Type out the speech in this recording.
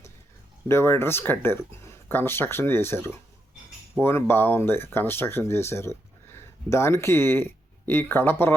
Dividers కట్టారు, construction చేశారు. పోనీ బాగుంది, కన్స్ట్రక్షన్ చేశారు. దానికి ఈ కడప.